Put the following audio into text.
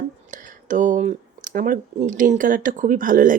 তো আমার গ্রিন কালারটা খুবই ভালো লাগে।